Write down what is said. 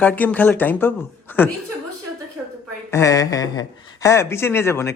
Card game খেলার time পাবো? বিচে বসেও তো খেলতে পারি। হ্যাঁ হ্যাঁ হ্যাঁ হ্যাঁ, বিচে নিয়ে যাবো না।